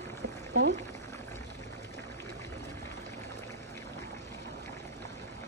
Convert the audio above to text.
Okay.